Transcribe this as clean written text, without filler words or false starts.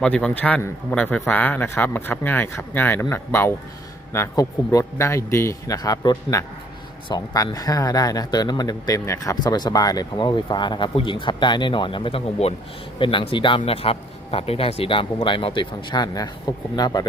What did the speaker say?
Multifunction พวงมาลัยไฟฟ้านะครับบังคับง่ายขับง่ายน้ำหนักเบา นะควบคุมรถได้ดีนะครับ รถหนัก 2 ตัน 5 ได้นะ เติมน้ำมันเต็มๆเนี่ยขับสบายๆเลยพวงมาลัยไฟฟ้านะครับ ผู้หญิงขับได้แน่นอนนะไม่ต้องกังวล เป็นหนังสีดำนะครับ ตัดด้วยด้ายสีดำพวงมาลัย multifunction นะควบคุมหน้าปัด